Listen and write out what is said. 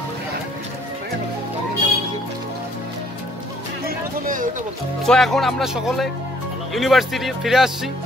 তো এখন আমরা সকলে ইউনিভার্সিটি ফিরে আসছি।